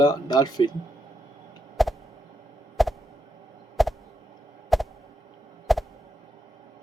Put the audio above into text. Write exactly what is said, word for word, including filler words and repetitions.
Dolphin.